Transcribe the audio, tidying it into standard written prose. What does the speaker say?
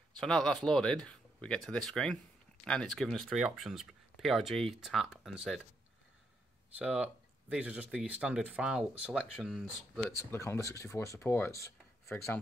So now that that's loaded, we get to this screen, and it's given us three options: PRG, TAP, and SID. So these are just the standard file selections that the Commodore 64 supports. For example,